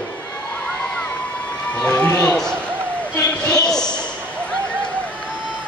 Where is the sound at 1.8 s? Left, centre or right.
Centre.